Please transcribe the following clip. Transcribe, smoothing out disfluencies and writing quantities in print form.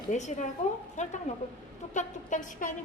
매실하고 설탕 넣고 뚝딱뚝딱 시간이.